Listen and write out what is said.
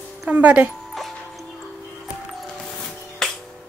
頑張れ。